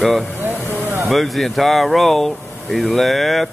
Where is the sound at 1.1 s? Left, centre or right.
Centre.